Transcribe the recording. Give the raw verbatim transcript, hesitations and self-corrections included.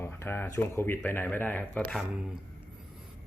ถ้าช่วงโควิดไปไหนไม่ได้ครับ ก็ทำ